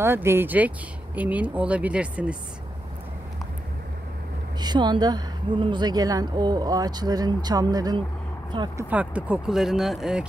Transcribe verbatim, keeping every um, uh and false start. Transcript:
Değecek, emin olabilirsiniz. Şu anda burnumuza gelen o ağaçların, çamların farklı farklı kokularını